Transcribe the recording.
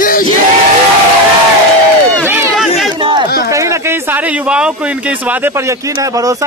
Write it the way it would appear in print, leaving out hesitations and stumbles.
तो कहीं ना कहीं सारे युवाओं को इनके इस वादे पर यकीन है, भरोसा।